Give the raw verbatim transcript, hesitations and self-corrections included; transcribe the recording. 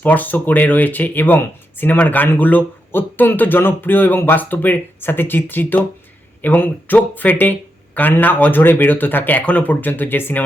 স্পর্শ করে রয়েছে এবং সিনেমার গানগুলো অত্যন্ত জনপ্রিয় এবং বাস্তবের সাথে চিত্রিত এবং চোখ ফেটে কান্না অঝরে বেরোতে থাকে এখনও পর্যন্ত যে সিনেমা।